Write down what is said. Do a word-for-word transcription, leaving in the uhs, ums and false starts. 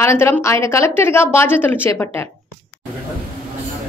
అనంతరం ఆయన కలెక్టర్గా బాధ్యతలు చేపట్టారు.